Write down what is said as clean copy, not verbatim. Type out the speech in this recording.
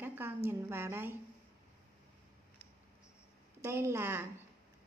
Các con nhìn vào đây. Đây là.